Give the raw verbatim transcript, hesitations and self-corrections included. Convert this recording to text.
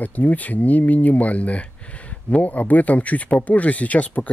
Отнюдь не минимальная. Но об этом чуть попозже. Сейчас пока.